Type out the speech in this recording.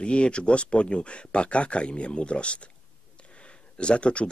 Riječ Gospodnju, pa kaka im je mudrost. Zato ću.